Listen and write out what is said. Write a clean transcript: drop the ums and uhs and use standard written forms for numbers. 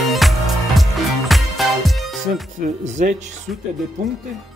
Sunt zeci, sute de puncte.